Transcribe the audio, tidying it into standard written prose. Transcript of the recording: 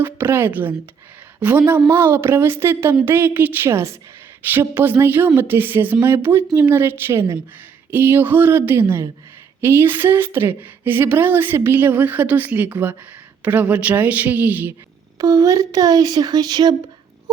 В Прайдленд. Вона мала провести там деякий час, щоб познайомитися з майбутнім нареченим і його родиною. Її сестри зібралися біля виходу з лігва, проводжаючи її. Повертайся хоча б.